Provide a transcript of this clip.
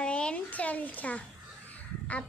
சொல்லிச்சா.